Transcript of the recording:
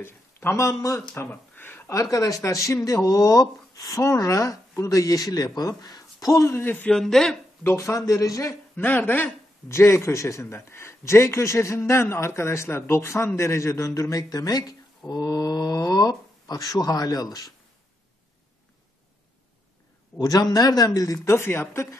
Tamam mı? Tamam. Arkadaşlar şimdi hop sonra bunu da yeşil yapalım. Pozitif yönde 90 derece nerede? C köşesinden. C köşesinden arkadaşlar 90 derece döndürmek demek hop bak şu hali alır. Hocam nereden bildik? Nasıl yaptık?